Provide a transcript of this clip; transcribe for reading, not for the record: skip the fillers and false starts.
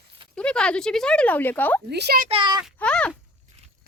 तुम्ही काजूची बी झाड लावले का हो? विषय. हा.